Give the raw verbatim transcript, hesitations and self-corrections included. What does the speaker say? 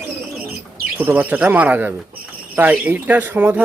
ছোটো বাচ্চাটা মারা যাবে। তাই এইটার সমাধান।